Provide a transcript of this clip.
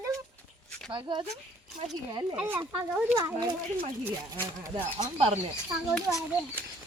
ഭഗവതും മഹിക അല്ലേ? ഭഗവതും മഹിക. അതാ അവൻ പറഞ്ഞു.